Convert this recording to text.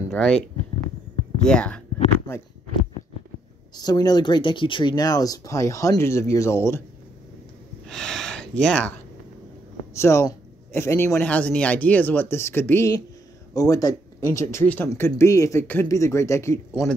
Right? Yeah. Like, so we know the Great Deku Tree now is probably hundreds of years old. Yeah. So, if anyone has any ideas of what this could be, or what that ancient tree stump could be, if it could be the Great Deku, one of